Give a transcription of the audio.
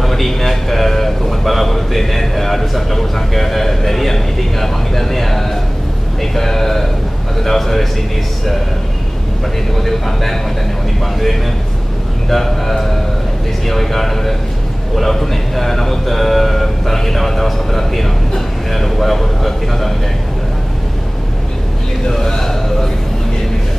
ඕනම ටීම් එකක් කොහොමද බලාපොරොත්තු වෙන්නේ නැහැ අඩු ලකුණු සංඛ්‍යාවට දැවී යන්න. ඉතින් මම හිතන්නේ ඒක අද දවසේ වෙස්ට් ඉන්ඩීස් ප්‍රතිනිධිත්වය කණ්ඩායම මම හිතන්නේ හොඳින් පන්දු වෙන හින්දා 200 වගේ ගානකට ඕල් අවුට් උනේ. නමුත් තරඟේ තවත් දවස් 4ක් තියෙනවා. මම ලොකු බලාපොරොත්තුවක් තියෙනවා තරඟ ජය ගන්න. මිලින්ද, ඔයාගේ මුල්ම ගේම් එක.